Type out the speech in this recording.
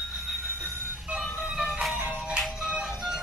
(no speech)